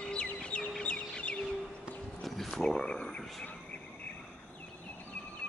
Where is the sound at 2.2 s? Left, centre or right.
Centre.